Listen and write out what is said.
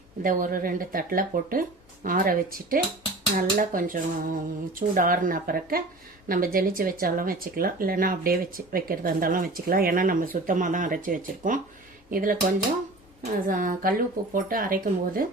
இதை ஒரு 2 தட்டில் போட்டு ஆற வச்சுட்டு நல்லா கொஞ்சம் சூடு ஆறுன பிறக்க நம்ம ஜலிச்சு வச்சாலும் வச்சுக்கலாம், இல்லைன்னா அப்படியே வைக்கிறதா இருந்தாலும் வச்சுக்கலாம். ஏன்னா நம்ம சுத்தமாக தான் அரைச்சி வச்சுருக்கோம். இதில் கொஞ்சம் கல் உப்பு போட்டு அரைக்கும் போது.